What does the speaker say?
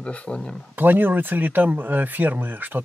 Заслоним. Планируются ли там фермы, что?